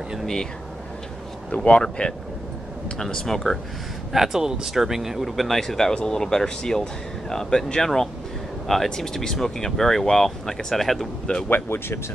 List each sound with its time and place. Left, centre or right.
1.6 s speech: centre
4.1 s speech: centre
11.4 s speech: left